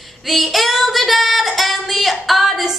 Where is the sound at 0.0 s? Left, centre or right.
Centre.